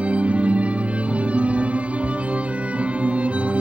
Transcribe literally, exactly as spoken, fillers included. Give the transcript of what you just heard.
(no speech)